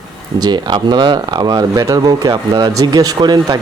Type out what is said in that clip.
যে আপনারা আমার বেটার বউকে আপনারা জিজ্ঞেস করেন, তাকে।